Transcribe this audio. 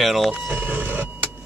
Channel.